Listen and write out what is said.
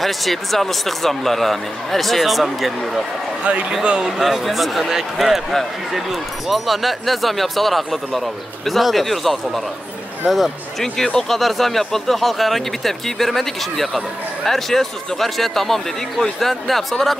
Her şey, biz alıştık zamlara hani. Her şeye zam geliyor artık. Hayırlı ve uğurlu olsun. Vatana ekmeğe 250 oldu. Vallahi ne zam yapsalar haklıdırlar abi. Biz hak ediyoruz halk olarak. Neden? Çünkü o kadar zam yapıldı, halk herhangi bir tepki vermedi ki şimdiye kadar. Her şeye sustuk, her şeye tamam dedik. O yüzden ne yapsalar haklı.